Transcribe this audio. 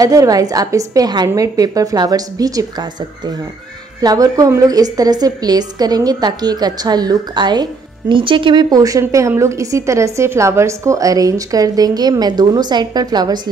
Otherwise आप इस पे handmade paper flowers भी चिपका सकते हैं। फ्लावर को हम लोग इस तरह से प्लेस करेंगे ताकि एक अच्छा लुक आए। नीचे के भी पोर्शन पे हम लोग इसी तरह से फ्लावर्स को अरेंज कर देंगे। मैं दोनों साइड पर फ्लावर्स।